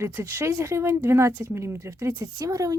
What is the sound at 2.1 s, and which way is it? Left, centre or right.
Speech, right.